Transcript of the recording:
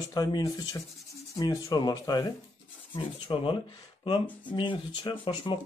Şu taý minus 3 minus 3 bolmaly şu taýda. Minus 3 bolmaly. Bulam minus 3'e goşmak.